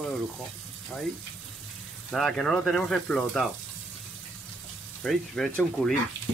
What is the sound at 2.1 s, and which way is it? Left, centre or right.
Speech, centre.